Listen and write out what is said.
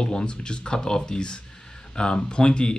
Ones, we just cut off these pointy